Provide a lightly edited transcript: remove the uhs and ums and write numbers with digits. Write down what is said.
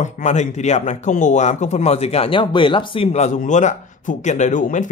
Màn hình thì đẹp này, không màu ám, không phân màu gì cả nhá. Về lắp sim là dùng luôn ạ. Phụ kiện đầy đủ miễn phí.